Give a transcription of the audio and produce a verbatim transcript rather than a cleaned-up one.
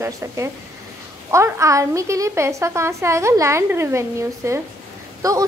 कर सके। और आर्मी के लिए पैसा कहाँ से आएगा? लैंड रेवेन्यू से। तो।